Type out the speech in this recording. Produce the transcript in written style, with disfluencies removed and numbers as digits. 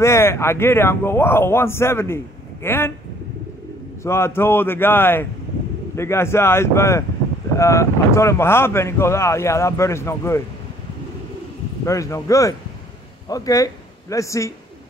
There, I get it. I'm going, whoa, 170 again. So I told the guy said, I told him what happened. He goes, oh yeah, that bird is no good. Bird is no good. Okay, let's see.